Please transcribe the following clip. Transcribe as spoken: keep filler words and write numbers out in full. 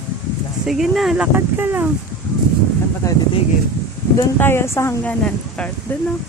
Sige na, lakad ka lang. Saan ba tayo titigil? Doon tayo sa hangganan part. Doon na.